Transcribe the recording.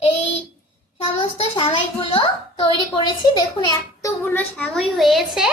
এই সমস্ত সেমাইগুলো তৈরি করেছি। দেখুন এতগুলো সেমাই হয়েছে।